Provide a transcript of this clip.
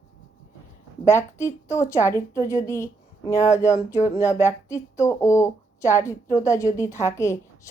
ব্যক্তিত্ব ও চারিত্র্য যদি ব্যক্তিত্ব ও চারিত্র্যতা যদি থাকে।